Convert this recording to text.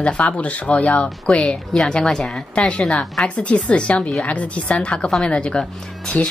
在发布的时候要贵一两千块钱，但是呢，XT4相比于 XT3，它各方面的这个提升。